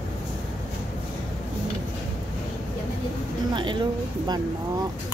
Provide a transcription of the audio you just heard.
Nó elo bàn nó.